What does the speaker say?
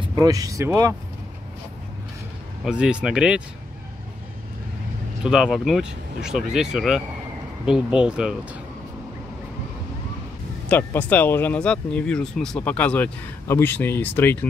Проще всего вот здесь нагреть, туда вогнуть, и чтобы здесь уже был болт этот. Так, поставил уже назад, не вижу смысла показывать обычный строительный.